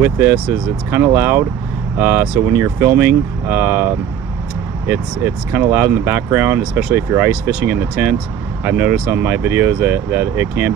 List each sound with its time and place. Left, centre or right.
0.0 s speech: right